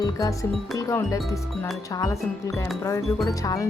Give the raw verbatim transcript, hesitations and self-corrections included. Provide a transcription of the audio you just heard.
గా సింపుల్గా ఉండేది తీసుకున్నాను. చాలా సింపుల్గా, ఎంబ్రాయిడరీ కూడా చాలా.